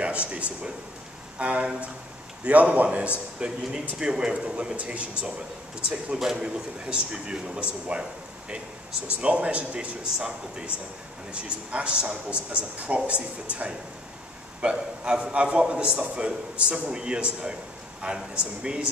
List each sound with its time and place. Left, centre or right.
0.0 s a man's voice: right
3.3 s a man's voice: centre
6.1 s a man's voice: centre
9.0 s a man's voice: right